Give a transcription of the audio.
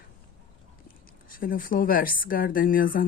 Şöyle Flowers Garden yazan.